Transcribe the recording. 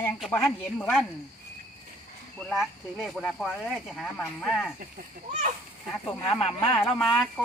ยังกับบ้านเห็นเมื่อวัน บุญละถือเลขบุญละพอเอ้ยจะหาหม่ำมา หาต้มหาหม่ำมาแล้วมา